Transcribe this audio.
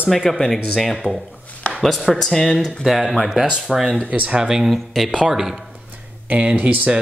Let's make up an example. Let's pretend that my best friend is having a party and he says,